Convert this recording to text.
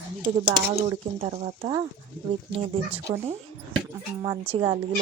ఇది బాగా ఉడికిన తర్వాత వీటిని దించుకొని మంచిగా అలిగిలో.